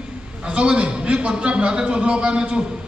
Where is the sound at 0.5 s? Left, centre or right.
Right.